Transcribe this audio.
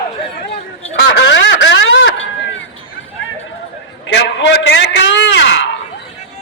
కెవ్వు కేక.